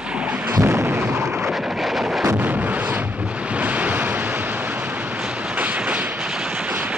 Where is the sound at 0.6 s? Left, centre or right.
Right.